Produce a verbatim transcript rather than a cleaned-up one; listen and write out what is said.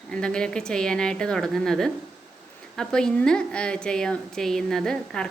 എന്തെങ്കിലുമൊക്കെ ചെയ്യാനായിട്ട് തുടങ്ങുന്നത്. അപ്പോൾ ഇന്ന് ചെയ്യാ ചെയ്യുന്നത്.